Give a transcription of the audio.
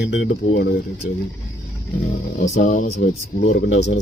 നീണ്ടു നീണ്ടു പോവുകയാണ്. കാര്യം വെച്ചാൽ അവസാന സമയത്ത്, സ്കൂൾ തുറപ്പിന്റെ അവസാന.